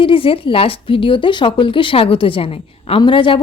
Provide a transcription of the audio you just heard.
সিরিজের লাস্ট ভিডিওতে সকলকে স্বাগত জানাই। আমরা যাব।